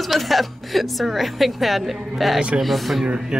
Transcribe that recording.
With that ceramic magnet bag. I'm not putting your